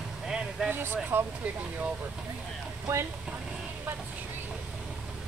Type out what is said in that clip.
Man, is that slick. Just come kicking you over. When? I'm just by this tree.